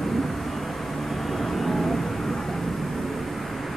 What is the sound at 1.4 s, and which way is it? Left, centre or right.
Vehicle, centre.